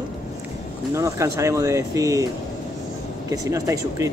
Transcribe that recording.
No nos cansaremos de decir que si no estáis suscritos,